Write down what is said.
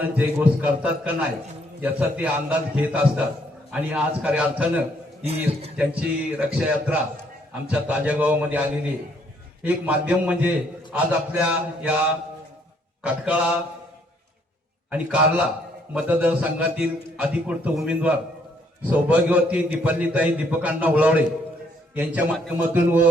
जयघोष करतात का नाही याचा ते अंदाज घेत असतात. आणि आज खऱ्या अर्थानं ही त्यांची रक्षायात्रा आमच्या ताज्या गावामध्ये आलेली आहे. एक माध्यम म्हणजे आज आपल्या या खटकाळा आणि कार्ला मतदारसंघातील अधिकृत उमेदवार सौभाग्यवती दीपालीताई दीपकांना हुलावळे यांच्या माध्यमातून व.